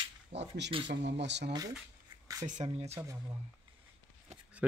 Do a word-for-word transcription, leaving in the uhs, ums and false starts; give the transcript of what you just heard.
Oltmish ming so'mdan boshlanadi, sakson minggacha bor bular.